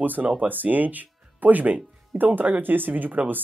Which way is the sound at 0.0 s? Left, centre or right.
Right.